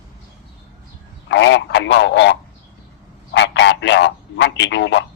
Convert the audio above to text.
อ๋อ คันเว้าออกอากาศแล้ว มันสิอยู่บ่